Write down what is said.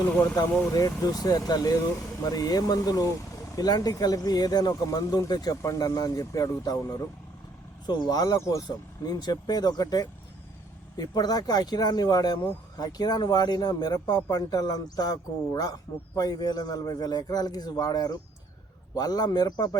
కొడతాము, rate చూస్తే అట్లా లేదు, మరి ఏ మందులు ఇలాంటివి కలిపి ఏదైనా ఒక మందు ఉంటే చెప్పండి అన్న అని చెప్పి అడుగుతా ఉన్నారు. సో వాళ్ళ కోసం నేను చెప్పేది ఒకటే, ఇప్పటిదాకా అకిరాన్ని వాడాము. అకిరాన్ వాడిన మిరప పంటలంతా కూడా 30,000 40,000 ఎకరాలకి వాడారు. వాళ్ళ మిరప.